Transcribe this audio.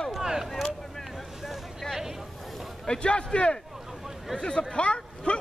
Hey, Justin! Is this a park? Quit.